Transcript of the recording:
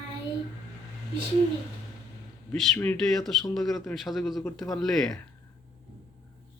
20 minute. 20 মিনিটে এত সুন্দর করে তুমি সাজুগুজু করতে পারলে?